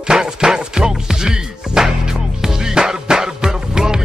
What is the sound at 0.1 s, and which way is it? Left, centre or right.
Music, right.